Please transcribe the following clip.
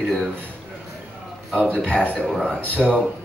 Of the path that we're on. So.